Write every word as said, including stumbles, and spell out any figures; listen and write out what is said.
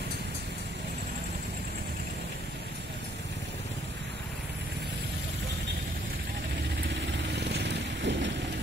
(no speech)